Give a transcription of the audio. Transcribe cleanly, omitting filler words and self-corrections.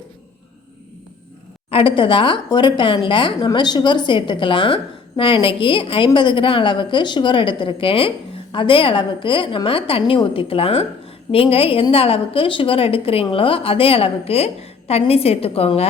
அடுத்ததாக ஒரு பேனில் நம்ம சுகர் சேர்த்துக்கலாம். நான் இன்றைக்கி 50 கிராம் அளவுக்கு சுகர் எடுத்திருக்கேன். அதே அளவுக்கு நம்ம தண்ணி ஊற்றிக்கலாம். நீங்கள் எந்த அளவுக்கு சுகர் எடுக்கிறீங்களோ அதே அளவுக்கு தண்ணி சேர்த்துக்கோங்க.